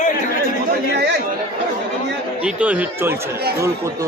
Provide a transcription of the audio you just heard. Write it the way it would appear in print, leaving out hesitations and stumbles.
দ্বিতীয় হিট চলছে রুহুল কুদ্দুস।